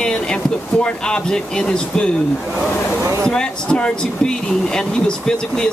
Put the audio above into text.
And put foreign object in his food. Threats turned to beating, and he was physically